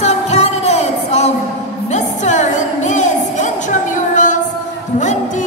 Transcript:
Some candidates of Mr. and Miss Intramurals.